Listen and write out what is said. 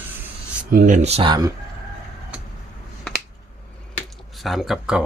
เน้น3 3กับ9